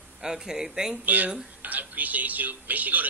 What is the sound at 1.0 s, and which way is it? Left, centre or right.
Speech, right.